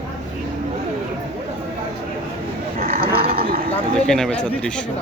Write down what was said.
এই যে কেনা বেচার দৃশ্য।